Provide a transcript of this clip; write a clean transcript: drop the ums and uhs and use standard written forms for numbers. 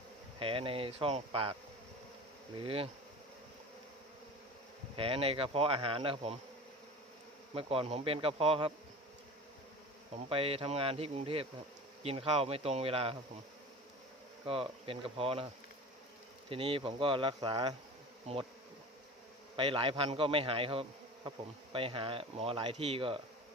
แผลในช่องปาก หรือ แผลในกระเพาะอาหารนะครับผม เมื่อก่อนผมเป็นกระเพาะครับ ผมไปทำงานที่กรุงเทพครับ กินข้าวไม่ตรงเวลาครับผม ก็เป็นกระเพาะนะครับทีนี้ผมก็รักษาหมดไปหลายพันก็ไม่หายครับ ครับผมไปหาหมอหลายที่ก็